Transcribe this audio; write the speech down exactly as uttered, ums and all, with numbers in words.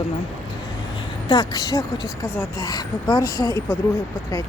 Так, що я хочу сказати? По-перше, і по-друге, і по-третє.